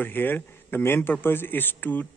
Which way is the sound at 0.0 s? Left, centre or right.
Left.